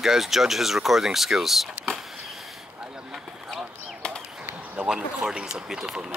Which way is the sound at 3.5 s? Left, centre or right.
Centre.